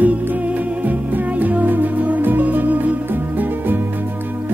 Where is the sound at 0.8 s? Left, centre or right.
Right.